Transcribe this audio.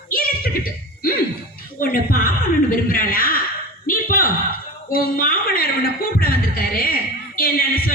இழுத்துக்கிட்டு உன்னை பார்க்கணும்னு விரும்புறாளா? நீ போ, உன் மாமனார் உன்னை கூப்பிட வந்திருக்காரு, என்னன்னு.